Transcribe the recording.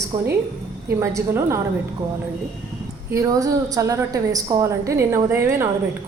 వేసుకొని ఈ మజ్జిగలో నానబెట్టుకోవాలండి. ఈరోజు చల్ల రొట్టె వేసుకోవాలంటే నిన్న ఉదయమే నానబెట్టుకోవాలి.